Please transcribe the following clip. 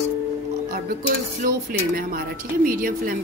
और बिल्कुल slow flame है हमारा, ठीक है, मीडियम फ्लेम।